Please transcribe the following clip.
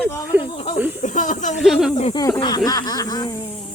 Kuha mo sa mukha mo. Kuha mo sa mukha mo.